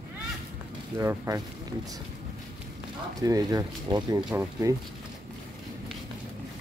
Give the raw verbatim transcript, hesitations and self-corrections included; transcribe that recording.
There are five kids, teenager walking in front of me.